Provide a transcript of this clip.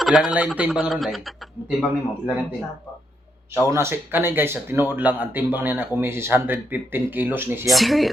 Pila na lang yung timbang ron, day? Yung timbang nimo, pila na yung timbang? Sa una si kanay guys, sa tinuod lang ang timbang niya na ako misis 115 kilos ni siya. Serious?